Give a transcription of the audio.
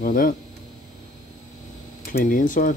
Like that. Clean the inside.